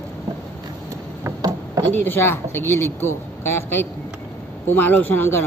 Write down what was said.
Nandito siya sa gilid ko. Kaya kahit pumalo siya ng gano'n,